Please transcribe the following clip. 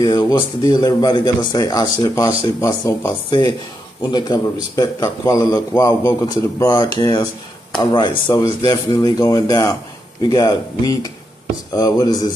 What's the deal? Everybody gotta say Ashe, Pashe, Bason, Pase. Undercover respect, Quala La. Welcome to the broadcast. All right, so it's definitely going down. We got week, what is this?